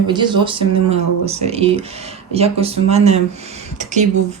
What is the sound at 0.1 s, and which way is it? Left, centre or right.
Speech, centre.